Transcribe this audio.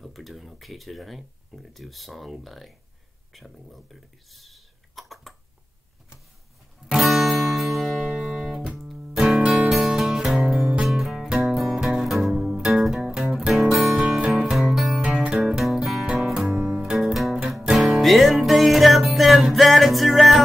Hope we're doing okay tonight. I'm going to do a song by Traveling Wilburys. Been beat up and battered around.